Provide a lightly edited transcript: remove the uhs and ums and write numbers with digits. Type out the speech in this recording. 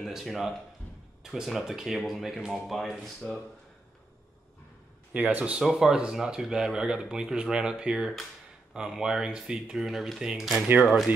This, you're not twisting up the cables and making them all bind and stuff. Yeah guys, so far this is not too bad. I got the blinkers ran up here, wirings feed through and everything. And here are the